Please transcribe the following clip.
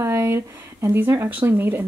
And these are actually made in